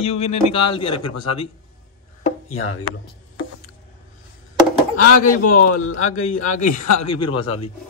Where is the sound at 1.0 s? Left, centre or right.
Left.